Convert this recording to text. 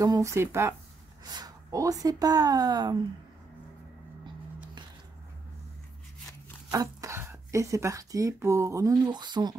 Comme on sait pas, on sait pas. Hop, et c'est parti pour Nounourson.